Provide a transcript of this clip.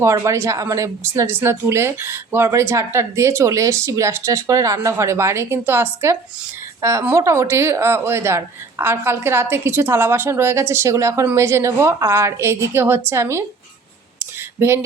ঘর বাড়ি মানে বিছনা টিছনা তুলে ঘর বাড়ি ঝাড় টাড় দিয়ে চলে এসেছি ব্রাশ ট্রাশ করে রান্নাঘরে। বাইরে কিন্তু আজকে মোটামুটি ওয়েদার। আর কালকে রাতে কিছু থালা বাসন রয়ে গেছে, সেগুলো এখন মেজে নেব। আর এইদিকে হচ্ছে আমি ভেন্ডি।